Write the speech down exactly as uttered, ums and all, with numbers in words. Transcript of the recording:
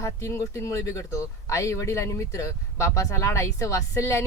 हा तीन गोष्टींमुळे बिघडतो: आई, वडील आणि मित्र. बापाचा लाड, आईचं वात्सल्य आणि.